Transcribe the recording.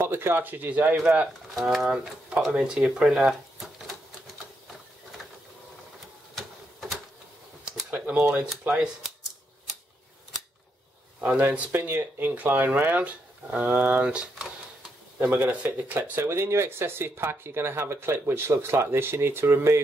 Pop the cartridges over and pop them into your printer and click them all into place, and then spin your Inkline round, and then we're going to fit the clip. So within your accessory pack you're going to have a clip which looks like this. You need to remove